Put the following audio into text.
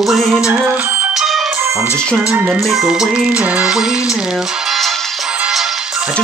Way now. I'm just trying to make a way now, way now. I just